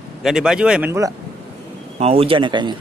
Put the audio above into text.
Ganti baju main bola. Mau hujan ya kayaknya.